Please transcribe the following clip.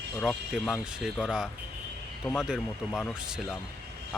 রক্তে মাংসে গড়া তোমাদের মতো মানুষ ছিলাম।